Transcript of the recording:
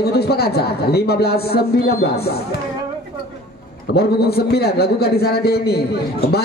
Untuk Spaganza 15-19. Nomor punggung 9 lakukan di sana Denny. Kembali.